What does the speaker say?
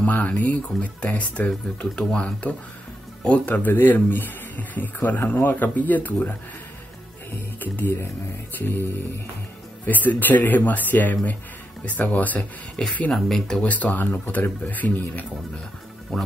Domani come test per tutto quanto, oltre a vedermi con la nuova capigliatura, e che dire, ci festeggeremo assieme questa cosa e finalmente questo anno potrebbe finire con una